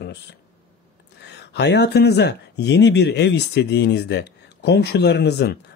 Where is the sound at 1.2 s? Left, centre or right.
Left.